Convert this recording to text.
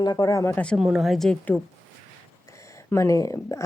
করা আমার কাছে মনে হয় যে একটু মানে।